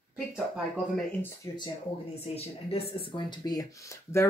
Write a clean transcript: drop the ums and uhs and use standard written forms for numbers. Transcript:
Picked up by government institution and organization, and this is going to be very